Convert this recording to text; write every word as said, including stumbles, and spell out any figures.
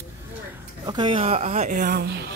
Okay, y'all, I am.